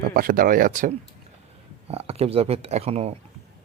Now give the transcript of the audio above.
পাশে দাঁড়ায় আছে। আকিব জাভেদ এখনও।